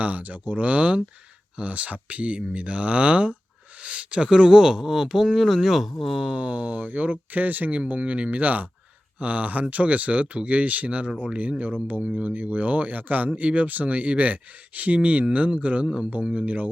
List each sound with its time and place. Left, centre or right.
0.0 s speech: right; by 6.2 s centre
6.2 s speech: right